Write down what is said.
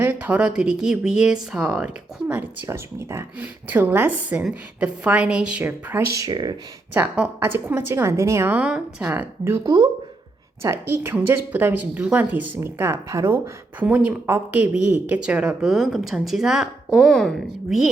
덜어드리기 위해서 이렇게 콤마를 찍어줍니다. To lessen the financial pressure. 자, 아직 콤마 찍으면 안 되네요. 자, 누구? 자, 이 경제적 부담이 지금 누구한테 있습니까? 바로 부모님 어깨 위에 있겠죠, 여러분. 그럼 전치사 on, 위에.